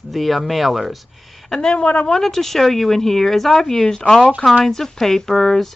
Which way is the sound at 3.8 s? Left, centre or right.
Centre.